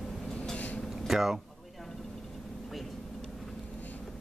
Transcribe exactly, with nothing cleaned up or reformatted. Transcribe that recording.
Go. All the way down. Wait.